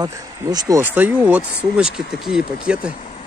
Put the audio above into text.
Так, ну что, стою, вот в сумочке такие пакеты.